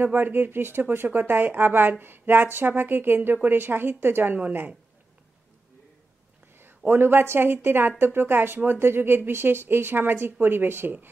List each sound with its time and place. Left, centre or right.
0.0 s speech: right
6.9 s speech: right